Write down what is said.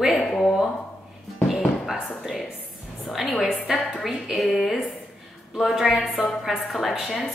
Luego, el paso 3. So anyway, step 3 is blow dry and silk press collection.